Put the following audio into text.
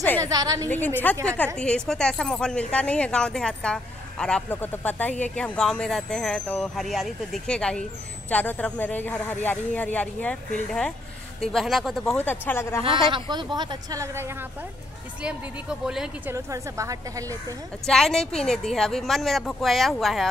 नज़ारा नहीं, लेकिन छत पे करती है। इसको तो ऐसा माहौल मिलता नहीं है गांव देहात का। और आप लोग को तो पता ही है कि हम गांव में रहते हैं तो हरियाली तो दिखेगा ही, चारों तरफ मेरे घर हरियाली ही हरियाली है, फील्ड है। तो बहना को तो बहुत अच्छा लग रहा है। हमको तो बहुत अच्छा लग रहा है यहाँ पर, इसलिए हम दीदी को बोले हैं कि चलो थोड़ा सा बाहर टहल लेते हैं। चाय नहीं पीने दी है, अभी मन मेरा भकुआया हुआ है।